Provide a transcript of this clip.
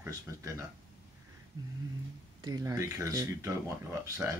Christmas dinner. Do like because you don't want to upset.